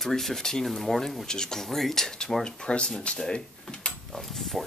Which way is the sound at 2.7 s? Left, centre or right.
Left.